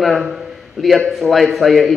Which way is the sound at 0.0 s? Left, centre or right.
Centre.